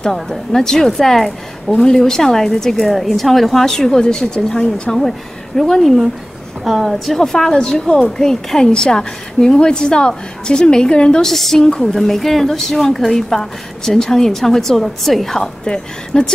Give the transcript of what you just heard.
到的。那只有在我们留下来的这个演唱会的花絮，或者是整场演唱会，如果你们之后发了之后可以看一下，你们会知道，其实每一个人都是辛苦的，每个人都希望可以把整场演唱会做到最好。对，那这。